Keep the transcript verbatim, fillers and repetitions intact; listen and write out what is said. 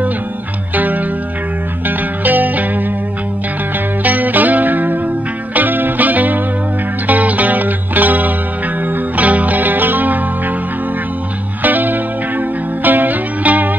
(no speech)